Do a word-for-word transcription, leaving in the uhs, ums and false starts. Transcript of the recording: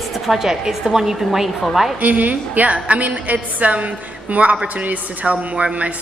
It's the project. It's the one you've been waiting for, right? Mm-hmm. Yeah. I mean, it's um, more opportunities to tell more of my